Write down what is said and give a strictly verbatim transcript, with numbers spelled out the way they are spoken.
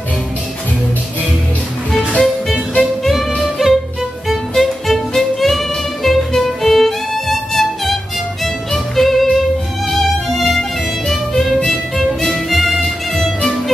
(no speech)